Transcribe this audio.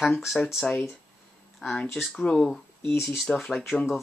Tanks outside and just grow easy stuff like jungle.